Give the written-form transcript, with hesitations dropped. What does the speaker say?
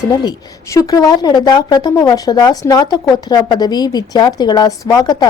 ನಲ್ಲಿ ಶುಕ್ರವಾರ ನಡೆದ ಪ್ರಥಮ ವರ್ಷದ ಸ್ನಾತಕೋತ್ತರ ಪದವಿ ವಿದ್ಯಾರ್ಥಿಗಳ ಸ್ವಾಗತ.